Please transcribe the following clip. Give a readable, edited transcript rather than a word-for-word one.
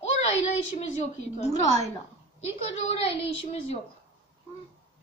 Orayla işimiz yok ilk önce. Burayla. İlk önce orayla işimiz yok.